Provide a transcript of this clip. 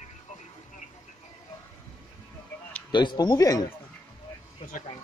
To jest pomówienie. Poczekaj.